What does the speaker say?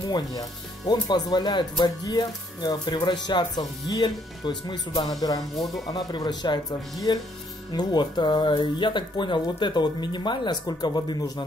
Аммония. Он позволяет воде превращаться в гель, то есть мы сюда набираем воду, она превращается в гель. Ну вот, я так понял, вот это вот минимально, сколько воды нужно.